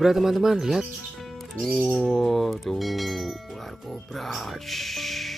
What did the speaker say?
Teman-teman, lihat. Wow, tuh ular kobra.